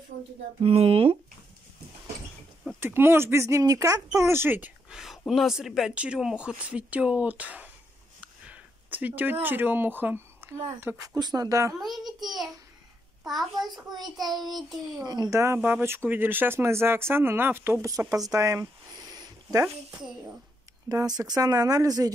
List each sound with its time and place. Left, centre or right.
2.8 s speech: right
4.8 s a sound: centre
5.6 s a child's voice: centre; by 11.0 s right
11.1 s speech: right
12.1 s child singing: centre
13.2 s a child's voice: centre
15.0 s speech: right
15.6 s speech: right
17.8 s speech: right
18.3 s a sound: right
20.9 s speech: right